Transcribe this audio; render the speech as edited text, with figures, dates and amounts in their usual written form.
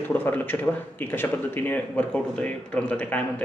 थोडंफार लक्ष ठेवा की कशा पद्धतीने वर्कआउट होतं आहे, ट्रम्प ते काय म्हणताय.